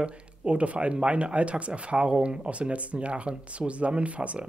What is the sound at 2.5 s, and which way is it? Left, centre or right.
Speech, right.